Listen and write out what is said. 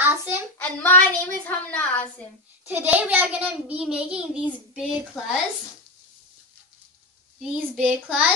Asim. And my name is Humna Asim. Today we are going to be making these big claws. These big claws.